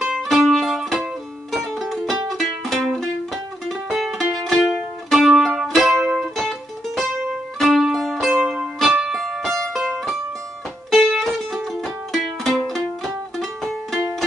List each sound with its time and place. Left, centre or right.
0.0 s music: centre
10.9 s music: centre